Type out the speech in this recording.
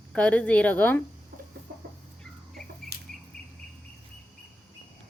கருஜீரகம்.